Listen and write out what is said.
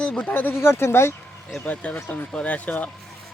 ভুট্টা খেতে কি করছেন ভাই? এবার চলো তুমি পরে আসো।